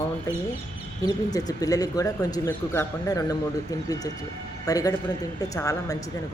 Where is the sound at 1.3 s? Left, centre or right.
Centre.